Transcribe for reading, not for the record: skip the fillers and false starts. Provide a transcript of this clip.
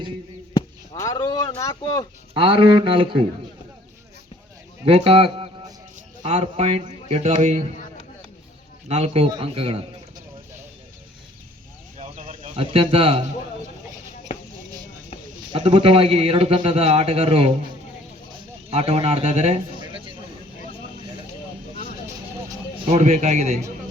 6-4. 6-4. Gokak 6 point, Yadravi 4 ಅಂಕಗಳ. ಅತ್ಯಂತ ಅದ್ಭುತವಾಗಿ ಎರಡು ತಂಡದ ಆಟಗಾರರು ಆಟವನ್ನು ಆಡ್ತಾ ಇದ್ದಾರೆ. ನೋಡಬೇಕಾಗಿದೆ.